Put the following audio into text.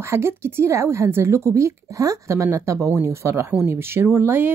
وحاجات كتيرة قوي هنزل لكم بيك. ها أتمنى تتابعوني وتفرحوني بال share وال like.